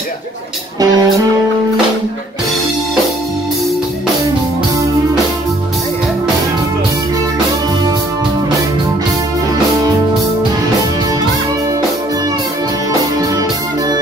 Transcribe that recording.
(no speech)